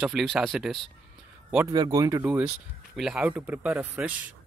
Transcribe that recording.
Of leaves as it is. What we are going to do is we'll have to prepare a fresh